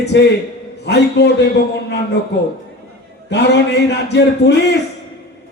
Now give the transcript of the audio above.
High court এবং অন্যান্য court. কারণ এই রাজ্যের পুলিশ।